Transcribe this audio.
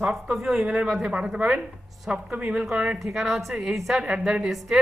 Soft কপিও ইমেলের মাধ্যমে পাঠাতে পারেন। Soft copy email করানোর ঠিকানা হচ্ছে hr@sk।